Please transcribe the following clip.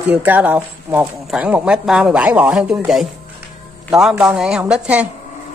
Chiều cao là khoảng 1m37 bò ha chú anh chị. Đó em đo ngay không đích ha.